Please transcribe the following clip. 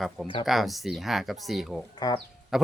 ครับผม ครับผม 945 กับ 46 ครับ